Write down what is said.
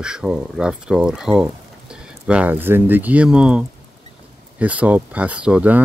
ها، رفتارها و زندگی ما حساب پس دادن.